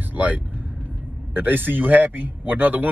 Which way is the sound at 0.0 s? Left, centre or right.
Right.